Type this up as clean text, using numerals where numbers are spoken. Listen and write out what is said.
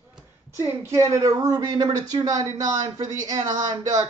Team Canada Ruby, number to 299 for the Anaheim Ducks.